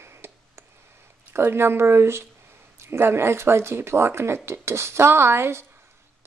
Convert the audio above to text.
Go to numbers, grab an XYZ plot, connect it to size.